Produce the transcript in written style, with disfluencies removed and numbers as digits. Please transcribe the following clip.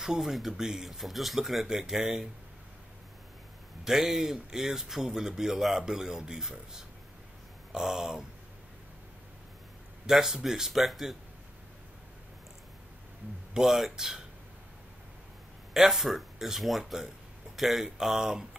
Proving to be, from just looking at that game, Dame is proving to be a liability on defense. That's to be expected, but effort is one thing, okay?